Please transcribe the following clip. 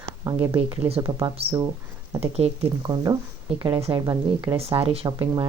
ಹಾಗೆ ಬೇಕ್ರಿಲಿ ಸ್ವಲ್ಪ ಪಪ್ಸು ಮತ್ತು ಕೇಕ್ ತಿಂದ್ಕೊಂಡು ಈ ಕಡೆ ಸೈಡ್ ಬಂದ್ವಿ. ಈ ಕಡೆ ಸ್ಯಾರಿ ಶಾಪಿಂಗ್.